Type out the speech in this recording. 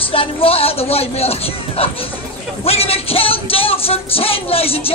Standing right out the way, Mel. We're going to count down from 10, ladies and gentlemen.